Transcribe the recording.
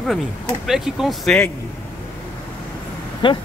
Pra mim, como é que consegue?